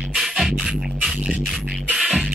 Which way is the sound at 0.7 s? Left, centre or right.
Centre.